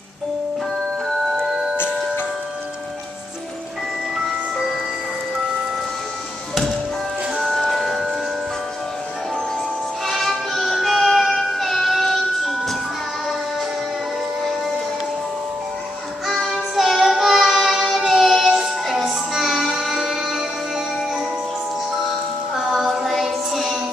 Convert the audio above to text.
Happy birthday, Jesus. I'm so glad it's Christmas. All the